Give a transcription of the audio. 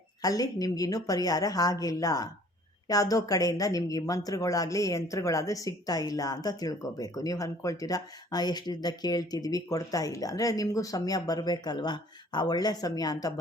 ಅಲ್ಲಿ ನಿಮಗಿನ್ನೂ ಪರಿಹಾರ ಆಗಿಲ್ಲ, ಯಾವುದೋ ಕಡೆಯಿಂದ ನಿಮಗೆ ಮಂತ್ರಗಳಾಗಲಿ ಯಂತ್ರಗಳಾಗಲಿ ಸಿಗ್ತಾ ಇಲ್ಲ ಅಂತ ತಿಳ್ಕೊಬೇಕು. ನೀವು ಅಂದ್ಕೊಳ್ತೀರಾ, ಎಷ್ಟು ದಿನದಿಂದ ಕೇಳ್ತಿದ್ವಿ ಕೊಡ್ತಾ ಇಲ್ಲ ಅಂದರೆ, ನಿಮಗೂ ಸಮಯ ಬರಬೇಕಲ್ವ, ಆ ಒಳ್ಳೆಯ ಸಮಯ ಅಂತ.